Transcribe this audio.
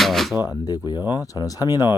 나와서 안 되고요. 저는 3이 나와.